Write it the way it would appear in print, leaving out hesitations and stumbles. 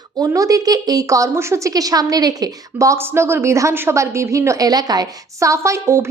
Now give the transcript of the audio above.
অন্যদিকে এই কর্মসূচিকে সামনে রেখে বক্সনগর বিধানসভার বিভিন্ন এলাকায় সাফাই।